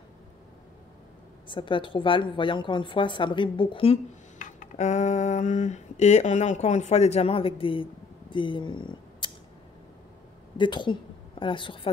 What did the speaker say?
Ça peut être ovale, vous voyez encore une fois, ça brille beaucoup. Et on a encore une fois des diamants avec des trous à la surface.